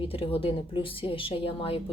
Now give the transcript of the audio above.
2-3 години, плюс ще я маю.